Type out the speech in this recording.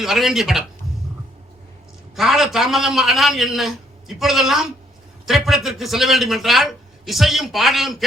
வர வேண்டிய படம். கால தாமதமானால் என்ன? இப்பொழுதெல்லாம் திரைப்படத்திற்கு செல்ல வேண்டும் என்றால் இசையும் பாடலும்.